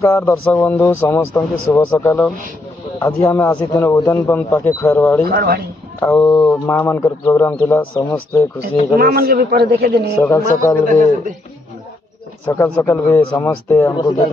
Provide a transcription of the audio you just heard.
ନମସ୍କାର ଦର୍ଶକ ବନ୍ଧୁ, ସମସ୍ତଙ୍କୁ ଶୁଭ ସକାଳ। ଆଜି ଆମେ ଆସିଥିଲୁ ଉଦୟନବନ୍ଧ ପାଖେ ଖଏରବାଡ଼ି। ଆଉ ମା ମାନଙ୍କର ପ୍ରୋଗ୍ରାମ ଥିଲା, ସମସ୍ତେ ଖୁସି ହେଇକରି ସକାଳ ସକାଳ ବି ସମସ୍ତେ ଆମକୁ ଗୀତ।